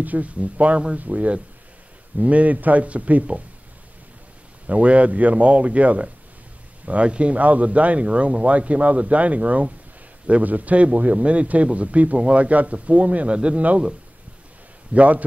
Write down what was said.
Teachers and farmers. We had many types of people. And we had to get them all together. I came out of the dining room, and when I came out of the dining room, there was a table here, many tables of people, and when I got to four men, I didn't know them. God